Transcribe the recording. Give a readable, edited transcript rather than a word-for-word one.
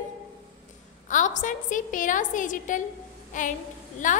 Option C parasagittal and last.